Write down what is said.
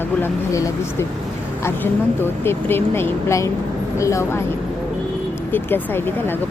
गुलाम झालेला दिसतोय. अर्जुन म्हणतो, ते प्रेम नाही, ब्लाइंड लव आहे. तितक्या सायली त्याला.